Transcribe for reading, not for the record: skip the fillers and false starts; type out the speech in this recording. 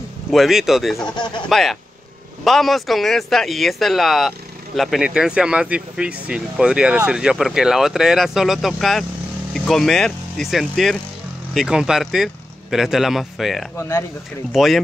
Huevitos, dicen. Vaya, vamos con esta, y esta es la penitencia más difícil, podría decir yo, porque la otra era solo tocar y comer y sentir y compartir, pero esta es la más fea. Voy a